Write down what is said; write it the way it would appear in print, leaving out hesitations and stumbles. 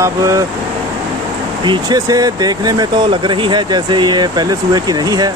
अब पीछे से देखने में तो लग रही है जैसे ये पहले सूए की नहीं है।